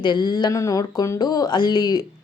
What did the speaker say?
ಇದೆಲ್ಲನೂ ನೋಡಿಕೊಂಡು ಅಲ್ಲಿ.